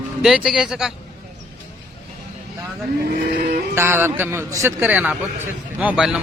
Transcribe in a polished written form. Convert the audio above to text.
द्यायचं घ्यायचं काय? 10,000 कमी होत. शेतकरी आहे ना आपण? Mobile number.